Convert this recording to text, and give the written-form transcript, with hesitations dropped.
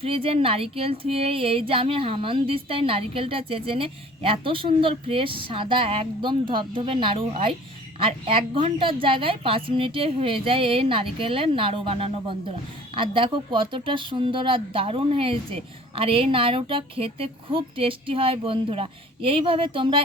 ফ্রিজের নারিকেল থুয়ে এই যে আমি হামানদিস্তায় নারিকেলটা চেঁচে নিয়ে এত সুন্দর ফ্রেশ সাদা একদম ধবধবে নাড়ু হয়, আর 1 ঘন্টার জায়গায় 5 মিনিটে হয়ে যায় এই নারিকেলের নাড়ু বানানো বন্ধুরা। আর দেখো কতটা সুন্দর আর দারুণ হয়েছে। আর এই নাড়ুটা খেতে খুব টেস্টি হয় বন্ধুরা। এইভাবে তোমরা।